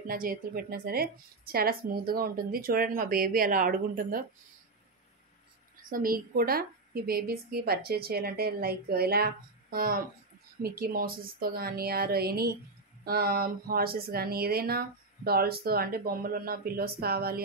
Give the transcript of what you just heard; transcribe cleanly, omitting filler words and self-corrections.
చేతులు పెట్టినా సరే చాలా స్మూత్గా ఉంటుంది. చూడండి మా బేబీ ఎలా ఆడుకుంటుందో. సో మీకు కూడా మీ బేబీస్కి పర్చేజ్ చేయాలంటే లైక్ ఎలా మిక్కీ మౌసెస్తో కానీ are any horses కానీ ఏదైనా డాల్స్తో అంటే బొమ్మలు ఉన్న పిల్లోస్ కావాలి.